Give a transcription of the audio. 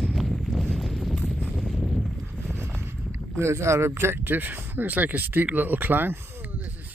There's our objective. Looks like a steep little climb.